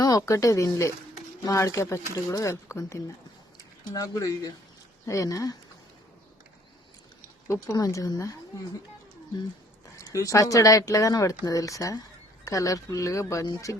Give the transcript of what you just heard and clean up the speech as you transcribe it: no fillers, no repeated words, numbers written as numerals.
ఒక్కటే తినలే, మామిడికాయ పచ్చడి కూడా కలుపుకొని తిన్నా. నాకు కూడా ఇదే. అదేనా? ఉప్పు మంచిగా ఉందా? పచ్చడి ఎట్లా కనబడుతుందో తెలుసా? కలర్ఫుల్గా మంచి.